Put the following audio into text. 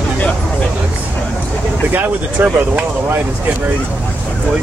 The guy with the turbo, the one on the right, is getting ready to. Well,